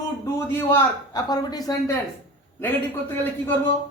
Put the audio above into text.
Do the work, affirmative sentence. Negative করতে গেলে কি করব?